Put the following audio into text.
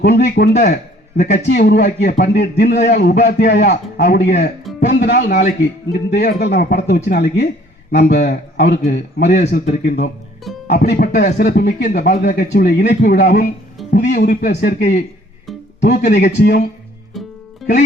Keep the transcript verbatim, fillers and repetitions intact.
கொள்கை கொண்ட இந்த கட்சியை உருவாக்கிய பண்டிட் தீன்தயாள் உபாத்தியாயா அவருடைய பிறந்த நாள் நாளைக்கு. இங்க இந்த இடத்துல நம்ம படத்தை வச்சு நாளைக்கு நம்ம அவருக்கு மரியாதை செலுத்திருக்கின்றோம். அப்படிப்பட்ட சிறப்பு மிக்க இந்த பாரதிய கட்சியுடைய இணைப்பு விழாவும் புதிய உறுப்பினர் சேர்க்கை துவக்க நிகழ்ச்சியும் கிளை.